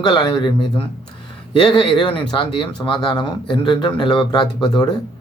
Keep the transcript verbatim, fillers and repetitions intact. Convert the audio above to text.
உங்கள் அனைவரின் மீதும் ஏக இறைவனின் சாந்தியும் சமாதானமும் என்றென்றும் நிலவ பிரார்த்திப்பதோடு.